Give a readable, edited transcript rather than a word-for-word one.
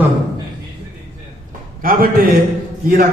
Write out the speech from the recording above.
కాబట్టి ఈ రకంగా.